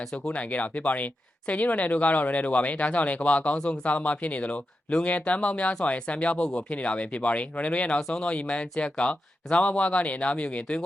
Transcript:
ဆွတ်ခူးနိုင်ခဲ့တာဖြစ်ပါတယ်။စိန်ကြီးရိုနယ်ဒိုကတော့ရိုနယ်ဒိုပါပဲ။ဒါကြောင့်လည်းကမ္ဘာအကောင်းဆုံးကစားသမားဖြစ်နေသလိုလူငယ်သန်းပေါင်းများစွာရဲ့စံပြပုဂ္ဂိုလ်ဖြစ်နေတာပဲဖြစ်ပါတယ်။ရိုနယ်ဒိုရဲ့နောက်ဆုံးသောရည်မှန်းချက်ကကစားသမားဘဝကနေအနားမယူခင်သွင်း